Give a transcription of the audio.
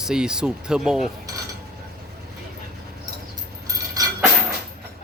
4 สูบเทอร์โบ